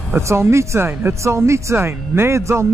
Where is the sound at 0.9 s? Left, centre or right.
Right.